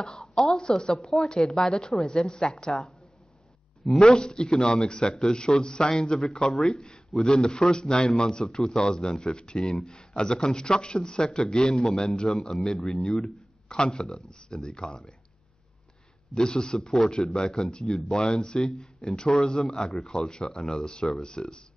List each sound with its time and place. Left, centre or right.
0.0 s a sound: centre
0.6 s a man's voice: centre
4.0 s a man's voice: centre
16.3 s a man's voice: centre